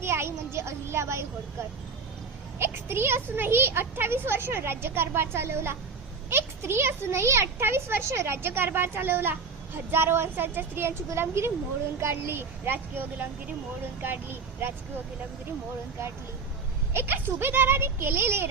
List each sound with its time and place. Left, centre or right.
0.0 s speech: right
2.6 s a child's voice: right
16.9 s a child's voice: right